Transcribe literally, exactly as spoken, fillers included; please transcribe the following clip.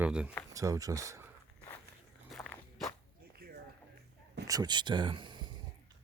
Naprawdę cały czas czuć te.